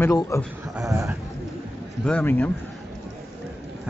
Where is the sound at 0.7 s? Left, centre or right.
Centre.